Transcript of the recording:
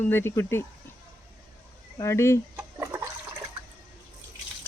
സുന്ദരിക്കുട്ടി വാടി.